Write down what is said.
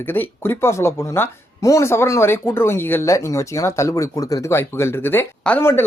இருக்குது. குறிப்பாக சொல்ல போகணும்னா 3 சவரன் வரை கூட்டுறவு வங்கிகளில் நீங்கள் வச்சீங்கன்னா தள்ளுபடி கொடுக்கறதுக்கு வாய்ப்புகள் இருக்குது. அது மட்டும்.